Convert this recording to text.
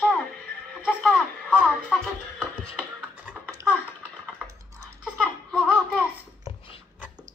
Sure. I just gotta, hold on a second. Just gotta move out this.